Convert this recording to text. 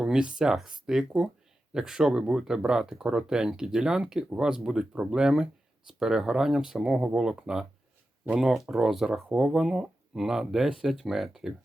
В місцях стику, якщо ви будете брати коротенькі ділянки, у вас будуть проблеми з перегоранням самого волокна. Воно розраховано на 10 метрів.